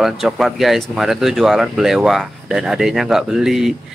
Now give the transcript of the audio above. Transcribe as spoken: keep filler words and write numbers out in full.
Jualan coklat guys, kemarin tuh jualan belewah dan adanya nggak beli.